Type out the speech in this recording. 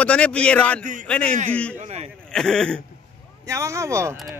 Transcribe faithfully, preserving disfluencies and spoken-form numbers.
Fotone piye, Ron? Kowe ning ndi? Nyawang apa?